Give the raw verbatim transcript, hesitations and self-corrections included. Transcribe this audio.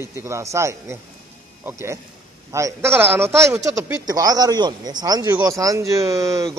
いってくださいね。 OK。はい。だから、あの、タイムちょっとピッてこう上がるようにね、さんじゅうご、さんじゅうご。